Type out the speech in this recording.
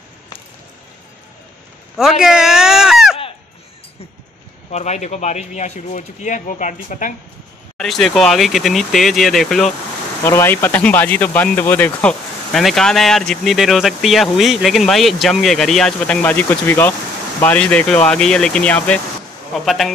Okay. और भाई देखो बारिश भी यहाँ शुरू हो चुकी है, वो काट दी पतंग। बारिश देखो आ गई कितनी तेज, ये देख लो। और भाई पतंगबाजी तो बंद, वो देखो मैंने कहा ना यार जितनी देर हो सकती है हुई, लेकिन भाई जम के करी आज पतंगबाजी, कुछ भी कहो। बारिश देख लो आ गई है लेकिन यहाँ पे, और पतंग।